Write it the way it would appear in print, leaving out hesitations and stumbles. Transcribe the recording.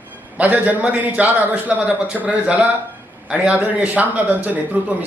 माझ्या जन्मदिनी 4 ऑगस्टला माझा पक्षप्रवेश झाला आणि आदरणीय श्यामदादांचं नेतृत्व मी.